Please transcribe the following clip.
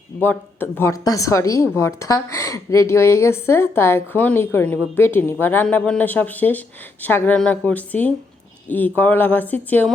ভর্তা, সরি ভর্তা রেডি হয়ে গেছে। তা এখন করে নিব, বেটে নিব। আর রান্না বান্না সব শেষ, শাক রান্না করছি, করলা ভাজছি, চেউ।